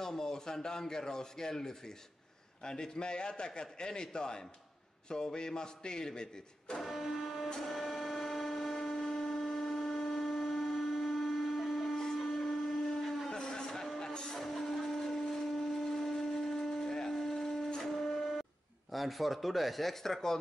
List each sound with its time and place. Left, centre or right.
0.0 s a man's voice: left
6.8 s printer: centre
7.6 s vehicle: centre
11.1 s a sound: centre
11.9 s a sound: centre
13.9 s music: left
14.9 s blender: centre
15.3 s shofar: centre
17.8 s wind instrument: centre
18.9 s speech: centre